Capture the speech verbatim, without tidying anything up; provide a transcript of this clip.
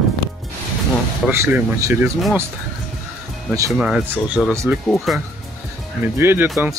Ну, прошли мы через мост. Начинается уже развлекуха. Медведи танцуют.